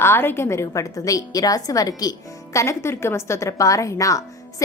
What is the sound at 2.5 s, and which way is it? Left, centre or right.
A woman's voice, left.